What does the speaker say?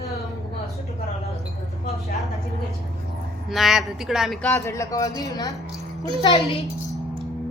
मग सुट्टी करावं लागत होतं. पावशे अर्धा किलो घ्यायची. नाही, आता तिकडं आम्ही काझडला कवा गेलो ना. कुठं चालली?